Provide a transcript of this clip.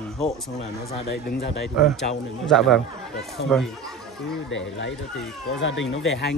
Hộ xong là nó ra đây, đứng ra đây thì mình trâu nữa. Dạ vâng. Không thì cứ để lấy đó thì có gia đình nó về hai.